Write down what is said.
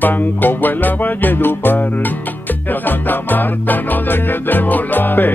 Banco, vuela Valledupar. Y a Santa Marta no dejes de volar.